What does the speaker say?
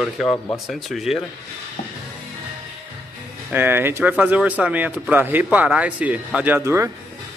Aqui, ó, bastante sujeira. A gente vai fazer o orçamento para reparar esse radiador.